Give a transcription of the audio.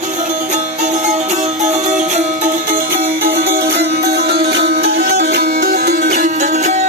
(no speech)